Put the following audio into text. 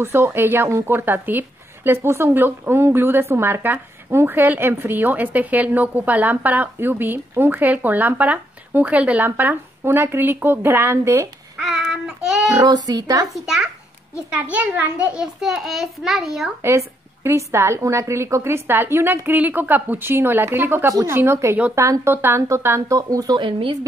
Puso ella un cortatip, les puso un glue de su marca, un gel en frío, este gel no ocupa lámpara UV, un gel con lámpara, un gel de lámpara, un acrílico grande, rosita. Rosita, y está bien grande, y este es Mario. Es cristal, un acrílico cristal y un acrílico capuchino, el acrílico capuchino que yo tanto, tanto, tanto uso en mis